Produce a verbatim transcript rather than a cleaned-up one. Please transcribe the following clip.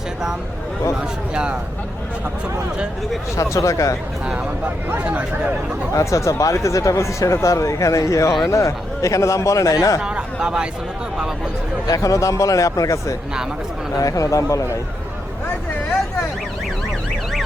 দাম নয়শো ইয়া, সাতশো বলছে। সাতশো টাকা। হ্যাঁ, আমার বাপ বলছে নয়শো টাকা বলে দেবে। আচ্ছা আচ্ছা, বাড়িতে যেটা বলছি সেটা তার এখানে ইয়ে হবে না, এখানে দাম বলে নাই না? আমার বাবা আইছিল তো, বাবা বলছিল। এখনো দাম বলে নাই আপনার কাছে? না, আমার কাছে কোনো দাম না, এখনো দাম বলে নাই।